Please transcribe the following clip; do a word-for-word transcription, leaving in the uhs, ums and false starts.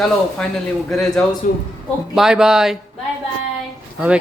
ચાલો, ફાઇનલી હું ઘરે જાઉં છું. Bye bye. Bye bye. હવે.